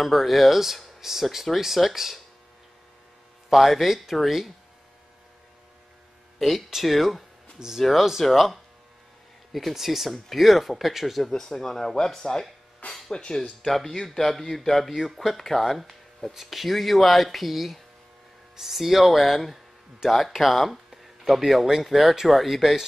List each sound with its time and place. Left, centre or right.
0.0 s speech: centre
3.4 s speech: centre
6.7 s speech: centre
7.6 s speech: right
8.2 s speech: centre
11.1 s speech: centre
13.1 s speech: left
13.7 s speech: centre